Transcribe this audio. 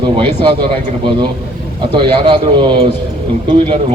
ವಯಸ್ಸಾದವರಾಗಿರ್ಬೋದು, ಅಥವಾ ಯಾರಾದರೂ two wheeler.